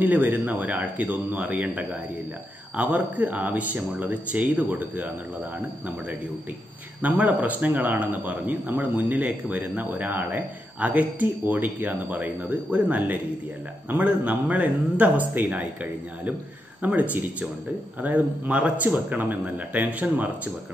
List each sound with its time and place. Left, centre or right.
0.0 s speech: right
7.0 s speech: centre